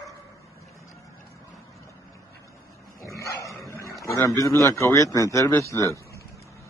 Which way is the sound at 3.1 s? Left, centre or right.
Left.